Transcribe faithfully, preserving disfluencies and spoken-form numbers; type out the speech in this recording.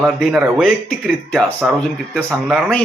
देणार आहे. वैयक्तिकरित्या, सार्वजनिकरित्या सांगणार नाही.